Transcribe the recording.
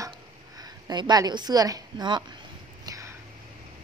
Đấy, bà liễu xưa này, đó.